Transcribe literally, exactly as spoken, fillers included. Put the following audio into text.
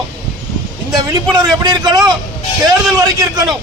இந்த விழிப்புணர்வு எப்படி இருக்கணும்? தேர்தல் வரைக்கும் இருக்கணும்.